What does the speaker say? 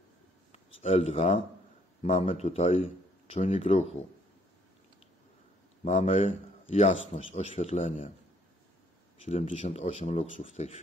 Z L2 mamy tutaj czujnik ruchu. Mamy jasność, oświetlenie. 78 luksów w tej chwili.